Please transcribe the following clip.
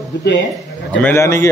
దుడ్డే. అమ్మేదానికి.